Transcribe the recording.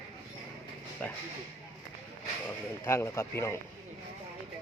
ไป ออกเดินทางแล้วครับพี่น้อง